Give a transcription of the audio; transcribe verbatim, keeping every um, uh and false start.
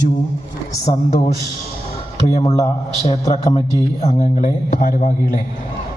സന്തോഷ്, പ്രിയമുള്ള ക്ഷേത്ര കമ്മിറ്റി അംഗങ്ങളെ, ഭാരവാഹികളെ.